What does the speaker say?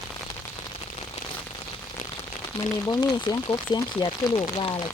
มื้อนี้บ่มีเสียงกบเสียงเขียดคือลูกว่าล่ะ